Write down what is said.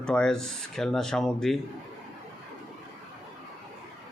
Toys, খেলনা সামগ্রী।